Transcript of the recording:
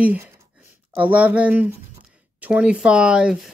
11, 25,